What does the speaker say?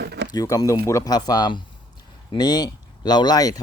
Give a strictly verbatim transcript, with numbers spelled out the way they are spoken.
อยู่กับหนุ่มบุรพาฟาร์ม นี้เราไล่